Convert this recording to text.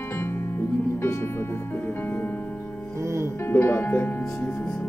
Will you be wishing for this day again? Lord, I thank you, Jesus.